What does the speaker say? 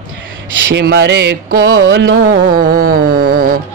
شمر کولوں۔